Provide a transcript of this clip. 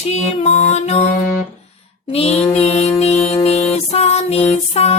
মন, নি নি নি নি সা নি সা।